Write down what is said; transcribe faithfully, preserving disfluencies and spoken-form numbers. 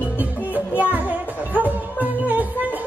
ยิ่งใหญ่คำมันสัญ